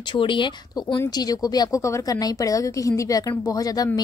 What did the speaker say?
छोड़ी है, तो उन चीज़ों को भी आपको कवर करना ही पड़ेगा, क्योंकि हिंदी व्याकरण बहुत ज़्यादा।